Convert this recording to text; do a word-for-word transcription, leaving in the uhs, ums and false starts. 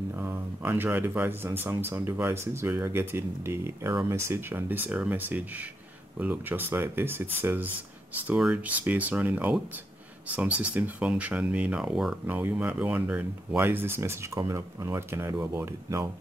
Um, Android devices and Samsung devices where you're getting the error message, and this error message will look just like this. It says storage space running out, some system function may not work. Now you might be wondering, why is this message coming up and what can I do about it? Now